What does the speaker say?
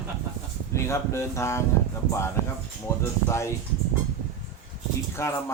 นี่ครับเดินทางลำบากนะครับมอเตอร์ไซค์ คิดค่าน้ำมัน